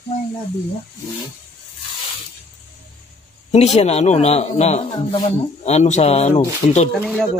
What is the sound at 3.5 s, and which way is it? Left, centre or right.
Speech, left.